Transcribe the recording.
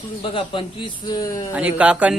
बघा 25. आणि काकांनी.